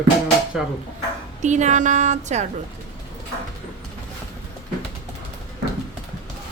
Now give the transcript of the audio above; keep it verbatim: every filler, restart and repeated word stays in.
চার। তিন আনা চার রতি।